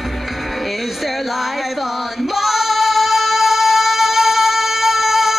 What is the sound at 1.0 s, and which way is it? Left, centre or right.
Female singing, centre.